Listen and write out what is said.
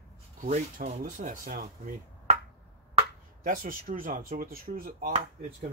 Great tone. Listen to that sound. I mean, that's with screws on. So with the screws off, it's going to